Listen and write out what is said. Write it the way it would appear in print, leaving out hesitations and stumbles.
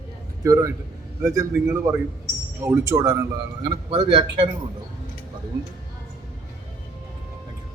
വ്യക്തിപരമായിട്ട്. എന്ന് വെച്ചാൽ നിങ്ങൾ പറയും ഒളിച്ചോടാനുള്ളതാണ്, അങ്ങനെ പല വ്യാഖ്യാനങ്ങളുണ്ടാവും. അതുകൊണ്ട്. Thank you.